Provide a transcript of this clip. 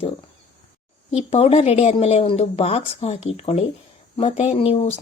ಈ powder ready ಆದಮೇಲೆ ಒಂದು ಬಾಕ್ಸ್ಗೆ ಹಾಕಿ ಇಟ್ಕೊಳ್ಳಿ. ಮತ್ತು ನೀವು.